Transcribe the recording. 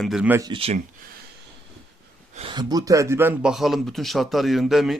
Değerlendirmek için. Bu te'diben bakalım bütün şartlar yerinde mi?